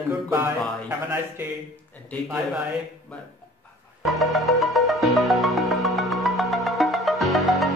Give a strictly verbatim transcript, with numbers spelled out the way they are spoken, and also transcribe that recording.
Goodbye. Goodbye. Have a nice day. And take care. Bye bye. Bye.